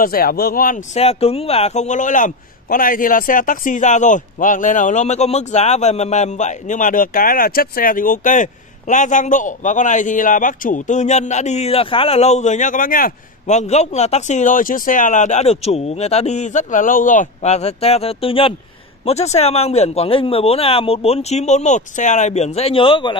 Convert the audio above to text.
Rẻ vừa ngon, xe cứng và không có lỗi lầm. Con này thì là xe taxi ra rồi. Vâng, nên là nó mới có mức giá về mềm mềm vậy. Nhưng mà được cái là chất xe thì ok. La giang độ. Và con này thì là bác chủ tư nhân đã đi ra khá là lâu rồi nhá các bác nhá. Vâng, gốc là taxi thôi chứ xe là đã được chủ người ta đi rất là lâu rồi. Và xe tư nhân. Một chiếc xe mang biển Quảng Ninh 14A 14941. Xe này biển dễ nhớ, gọi là.